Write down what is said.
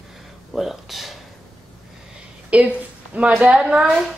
What else? If my dad and I